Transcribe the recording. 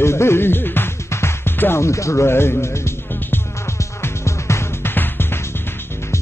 Baby, down the drain.